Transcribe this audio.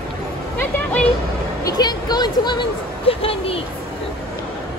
Not that way. You can't go into women's undies.